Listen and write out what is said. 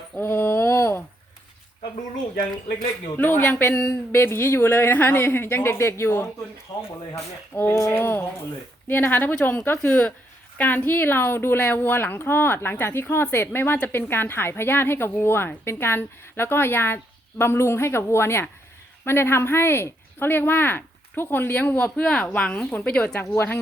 โอ้ ก็ดูลูกยังเล็ก ๆ อยู่ ลูกยังเป็น baby อยู่เลยนะคะนี่ยังเด็กๆอยู่ ท้องตัวท้องหมดเลยครับเนี่ย โอ้ เป็นแม่อุ้มท้องหมดเลย เนี่ยนะคะท่านผู้ชมก็คือการที่เราดูแลวัวหลังคลอด หลังจากที่คลอดเสร็จไม่ว่าจะเป็นการถ่ายพยาธิให้กับวัว เป็นการแล้วก็ยาบำรุงให้กับวัวเนี่ย มันจะทำให้เขาเรียกว่าทุกคนเลี้ยงวัวเพื่อหวังผลประโยชน์จากวัวทั้ง